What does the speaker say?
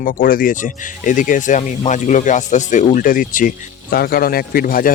করে দিয়েছে। এদিকে এসে আমি মাছগুলোকে আস্তে আস্তে উল্টে দিচ্ছি, তার কারণ এক পিঠ ভাজা।